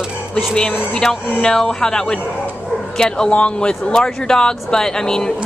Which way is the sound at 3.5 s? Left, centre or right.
Left.